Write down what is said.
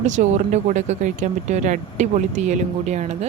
ചോറിന്റെ കൂടെയൊക്കെ കഴിക്കാൻ പറ്റിയ ഒരു അടിപൊളി തീയലും കൂടിയാണിത്.